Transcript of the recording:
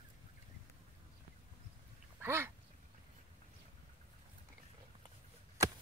Para.